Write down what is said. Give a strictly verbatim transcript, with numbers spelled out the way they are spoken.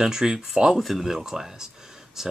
Country fall within the middle class. So.